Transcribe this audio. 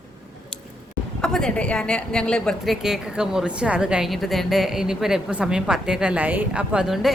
അപ്പോൾ ദേണ്ടെ ഞങ്ങൾ ബർത്ത്ഡേ കേക്കൊക്കെ മുറിച്ച് അത് കഴിഞ്ഞിട്ട് ദേണ്ടെ ഇനിയിപ്പോൾ ഇപ്പോൾ സമയം 10:15. അപ്പോൾ അതുകൊണ്ട്.